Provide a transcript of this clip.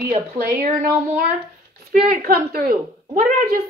Be a player no more. Spirit, come through. What did I just